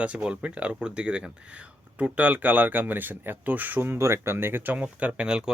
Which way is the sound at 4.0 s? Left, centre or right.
Right.